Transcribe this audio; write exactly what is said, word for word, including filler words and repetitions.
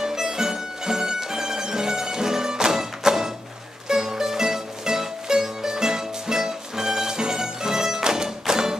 (no speech)